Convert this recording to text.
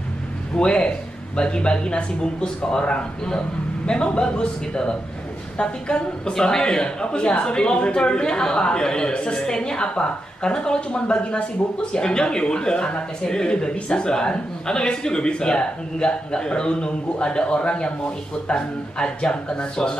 Gue bagi-bagi nasi bungkus ke orang gitu. Memang bagus gitu loh. Tapi kan Pesannya ya? Apa sih pesannya iya, long bisa termnya apa? Gitu. Sustainnya apa? Karena kalau cuma bagi nasi bungkus ya kenyang ya udah. Anak SMP juga bisa, kan? Anak SD juga bisa. Ya, nggak perlu nunggu ada orang yang mau ikutan ajang ke nasional.